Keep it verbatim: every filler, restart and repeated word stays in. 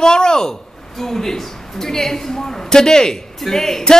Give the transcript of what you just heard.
Tomorrow. Two days. Today and tomorrow. Today. Today.